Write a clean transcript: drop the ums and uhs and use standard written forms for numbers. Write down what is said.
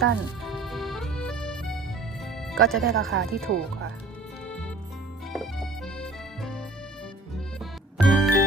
ตัน ก็จะได้ราคาที่ถูกค่ะ